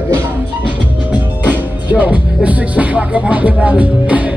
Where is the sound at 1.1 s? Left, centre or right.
Right.